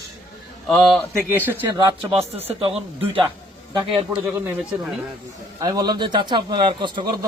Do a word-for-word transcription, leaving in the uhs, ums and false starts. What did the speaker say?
আহ, থেকে এসেছেন, রাত বাজতেছে তখন দুইটা, ঢাকা এয়ারপোর্টে যখন নেমেছেন উনি, আমি বললাম যে চাচা আপনার আর কষ্ট করার।